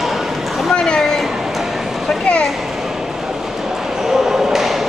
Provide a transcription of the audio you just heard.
Come on, Erin. It's okay.